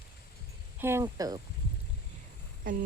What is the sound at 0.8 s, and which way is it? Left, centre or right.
Speech, centre.